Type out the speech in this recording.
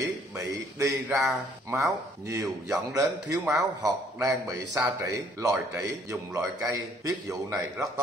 Bị đi ra máu nhiều dẫn đến thiếu máu hoặc đang bị sa trĩ, lòi trĩ, dùng loại cây huyết dụ này rất tốt.